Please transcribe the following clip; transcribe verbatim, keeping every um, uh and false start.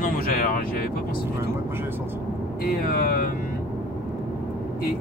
Non, moi j'avais, alors, j'y avais pas pensé du tout. Ouais, moi, moi, j'avais senti. Et, euh, et